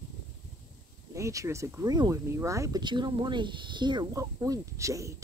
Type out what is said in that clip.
Nature is agreeing with me, right? But you don't want to hear what would Jay